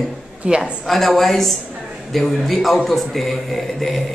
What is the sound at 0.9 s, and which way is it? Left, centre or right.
A man's voice, centre.